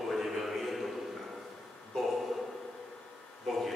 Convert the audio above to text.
Odpoveď je veľmi jednoduchá. Boh. Boh je.